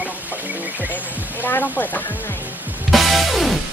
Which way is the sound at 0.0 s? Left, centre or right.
Right.